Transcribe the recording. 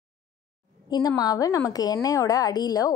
இந்த மாவு நமக்கு எண்ணெயோட அடியில்